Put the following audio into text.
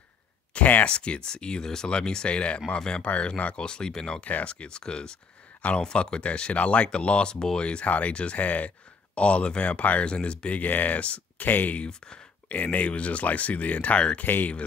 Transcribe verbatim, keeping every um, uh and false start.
caskets either. So let me say that. My vampire is not gonna sleep in no caskets 'cause I don't fuck with that shit. I like the Lost Boys, how they just had all the vampires in this big ass cave and they was just like, see the entire cave.